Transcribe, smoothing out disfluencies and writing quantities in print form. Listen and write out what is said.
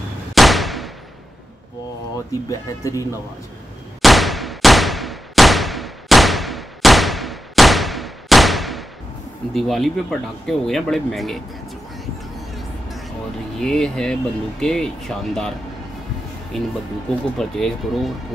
बहुत ही बेहतरीन आवाज़ है। दिवाली पे पटाखे हो गए हैं बड़े महंगे। और ये है बंदूकें शानदार, इन बंदूकों को परचेज करो।